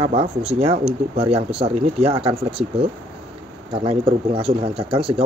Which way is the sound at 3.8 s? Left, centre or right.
Right.